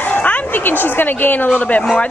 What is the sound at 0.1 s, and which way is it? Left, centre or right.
Dog, left.